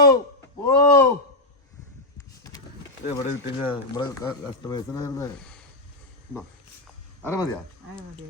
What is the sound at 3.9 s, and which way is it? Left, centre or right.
Speech, centre.